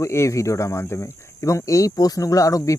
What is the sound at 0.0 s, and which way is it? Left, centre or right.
Speech, left.